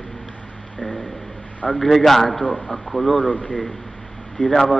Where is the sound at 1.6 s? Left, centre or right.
Left.